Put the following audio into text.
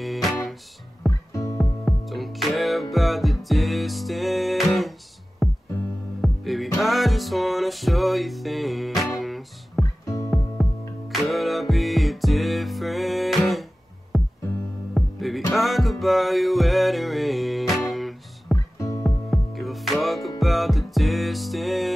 Don't care about the distance. Baby, I just wanna show you things. Could I be different? Baby, I could buy you wedding rings. Give a fuck about the distance.